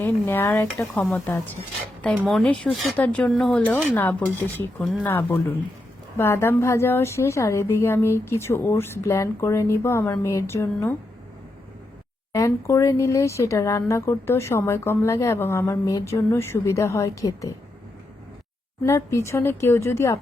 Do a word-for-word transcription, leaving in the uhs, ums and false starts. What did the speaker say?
নেয়ার একটা ক্ষমতা আছে। তাই মনের সুস্থতার জন্য হলেও না বলতে শিখুন, না বলুন। বাদাম ভাজাও শেষ, আর এদিকে আমি কিছু ওটস ব্লেন্ড করে নিব আমার মেয়ের জন্য। ব্লেন্ড করে নিলে সেটা রান্না করতেও সময় কম লাগে এবং আমার মেয়ের জন্য সুবিধা হয় খেতে। আপনার পিছনে কেউ যদি।